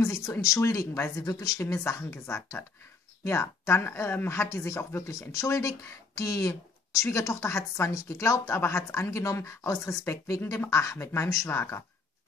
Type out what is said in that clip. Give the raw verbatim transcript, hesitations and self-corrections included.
Sich zu entschuldigen, weil sie wirklich schlimme Sachen gesagt hat. Ja, dann ähm, hat die sich auch wirklich entschuldigt. Die Schwiegertochter hat es zwar nicht geglaubt, aber hat es angenommen aus Respekt wegen dem Ahmed, meinem Schwager.